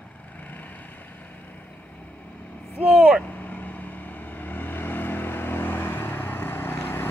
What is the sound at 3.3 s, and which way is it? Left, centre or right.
Vehicle, left.